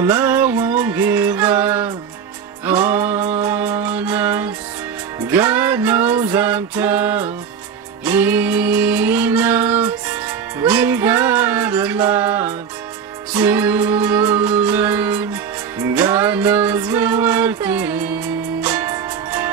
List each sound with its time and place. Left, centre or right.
0.0 s music: centre